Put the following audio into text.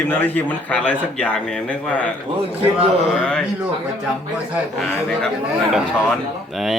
นะที่มันขาดอะไรสักอย่างเนี่ยนึกว่า โอ้คิดอยู่ มีโรคประจำว่าใช่ผม นะครับหนึ่งช้อน